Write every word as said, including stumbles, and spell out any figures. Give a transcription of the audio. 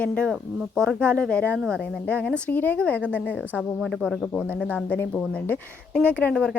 എന്റെ പുറകാലെ വരാമെന്ന് പറയുന്നുണ്ട്. അങ്ങനെ ശ്രീരേഖ വേഗം തന്നെ സാബുമോന്റെ പുറകെ പോകുന്നുണ്ട്, നന്ദനയും പോകുന്നുണ്ട്. നിങ്ങൾക്ക് രണ്ടുപേർക്ക്.